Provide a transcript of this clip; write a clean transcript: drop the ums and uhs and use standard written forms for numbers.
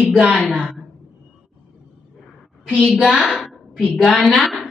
Pigana. Piga, pigana.